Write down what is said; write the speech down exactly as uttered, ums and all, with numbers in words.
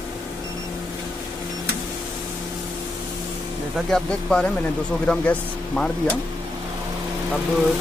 जैसा कि आप देख पा रहे हैं, मैंने दो सौ ग्राम गैस मार दिया। अब।